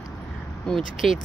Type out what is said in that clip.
Учкеит.